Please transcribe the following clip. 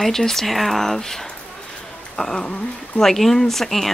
I just have leggings and